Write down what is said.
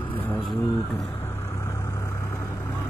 Rajuca.